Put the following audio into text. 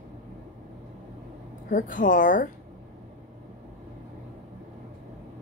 Her car.